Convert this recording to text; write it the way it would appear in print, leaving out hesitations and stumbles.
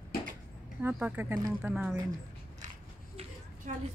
Napakagandang tanawin.